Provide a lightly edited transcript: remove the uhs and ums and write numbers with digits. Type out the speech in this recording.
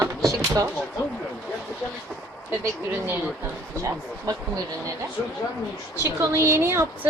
Chicco. Bebek ürünlerini tanıtacağız. Bakım ürünleri. Chicco'nun yeni yaptığı